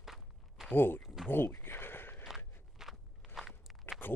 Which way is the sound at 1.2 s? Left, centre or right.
Left.